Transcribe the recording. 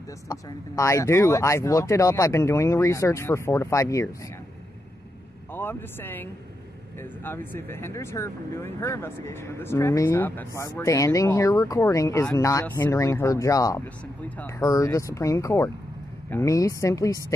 Distance or anything like that. I do. I've looked it up. I've been doing the research for 4 to 5 years. Hang on. All I'm just saying is, obviously, if it hinders her from doing her investigation of this traffic stop, that's why we're standing here recording is not hindering her job. I'm just simply telling you, per the Supreme Court. Me simply